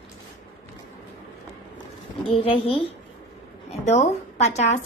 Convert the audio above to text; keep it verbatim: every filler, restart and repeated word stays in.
ये रही दो पचास।